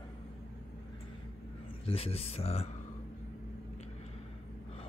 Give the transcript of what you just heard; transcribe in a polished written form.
This is